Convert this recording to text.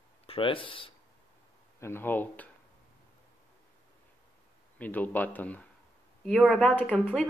Press and hold middle button. You're about to completely